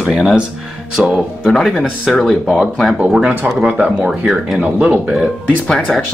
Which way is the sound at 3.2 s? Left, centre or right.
Right.